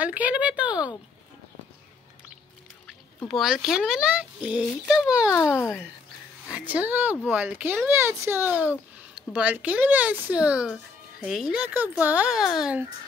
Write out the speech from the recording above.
বল খেলবে তো, বল খেলবে না? এই তো বল। আচ্ছা বল খেলবে, আছো বল খেলবে, আসো। এই দেখো বল।